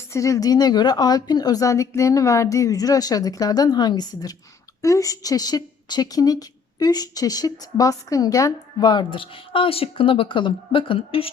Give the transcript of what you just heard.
Gösterildiğine göre Alp'in özelliklerini verdiği hücre aşağıdakilerden hangisidir? 3 çeşit çekinik, 3 çeşit baskın gen vardır. A şıkkına bakalım. Bakın 3